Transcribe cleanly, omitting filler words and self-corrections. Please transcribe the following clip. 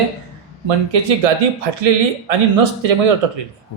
मणक्याची गादी फाटलेली आणि नस त्याच्यामध्ये अटकलेली.